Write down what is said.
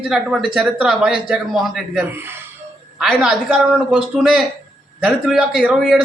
చరిత్ర వైఎస్ జగన్మోహన్ రెడ్డి గారికి. ఆయన అధికారంలోకి వస్తూనే దళితుల యొక్క 27